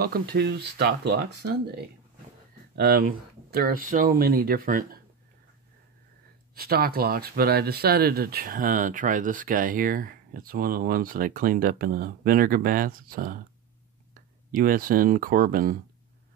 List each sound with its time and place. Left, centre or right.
0.0 s speech: right
6.5 s speech: right
14.5 s speech: right